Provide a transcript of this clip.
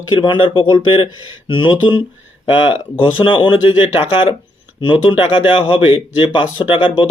লক্ষ্মীর ভাণ্ডার প্রকল্পের নতুন ঘোষণা অনুযায়ী যে টাকার নতুন টাকা দেওয়া হবে, যে 500 টাকার বদলে।